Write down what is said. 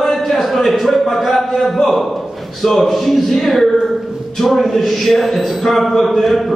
Land testimony, I trade my goddamn vote. So if she's here touring this shit, it's a conflict of interest.